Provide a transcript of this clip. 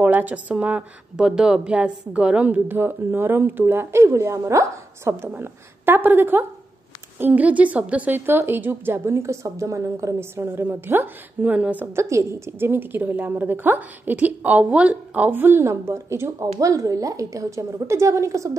କଳା ଚଷମା, ବଦ ଅଭ୍ୟାସ, ଗରମ ଦୁଧ, ନରମ ତୁଳା, ଏଇଭଳିଆ ଆମର ଶବ୍ଦମାନ। ତାପରେ ଦେଖ, ଇଂରେଜୀ ଶବ୍ଦ ସହିତ ଏଇ ଯେଉଁ ଯାବନିକ ଶବ୍ଦମାନଙ୍କର ମିଶ୍ରଣରେ ମଧ୍ୟ ନୂଆ ନୂଆ ଶବ୍ଦ ତିଆରି ହେଇଛି। ଯେମିତିକି ରହିଲା ଆମର ଦେଖ ଏଇଠି ଅଭଲ ନମ୍ବର, ଏଇ ଯେଉଁ ଅଭଲ ରହିଲା, ଏଇଟା ହେଉଛି ଆମର ଗୋଟେ ଯାବନିକ ଶବ୍ଦ।